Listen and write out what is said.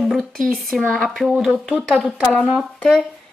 Bruttissima, ha piovuto tutta la notte.